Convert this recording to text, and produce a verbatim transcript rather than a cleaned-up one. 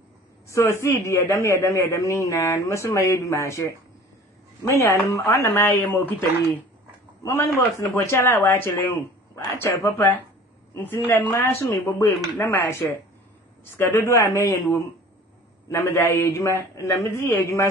So seed yɛ dɛm yɛ dɛm yɛ dɛm ne nyinaa no, me so mayɛ bi maahwɛ. Me nuanom, ɔna mayɛ ma okita me yi. Mama no box no pɔkyɛre a waakyɛrɛ ehu. Waakyɛre papa. Nti nnɛ mmaa so mebɔbɔ mu na mahwɛ sika dodoɔ a menya no wɔ mu na mede ayɛ adwuma na mede yɛ adwuma.